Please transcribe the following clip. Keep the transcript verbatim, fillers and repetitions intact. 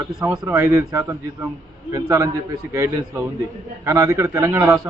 ప్రతి సంవత్సరం ఐదైదు శాతం జీతం పెంచాలని చెప్పేసి గైడ్లైన్స్లో ఉంది. కానీ అది ఇక్కడ తెలంగాణ రాష్ట్రం.